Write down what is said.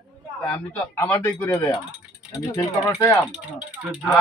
তা আমি তো আমারটাই করে দেয়, আমি সেল করার চাই।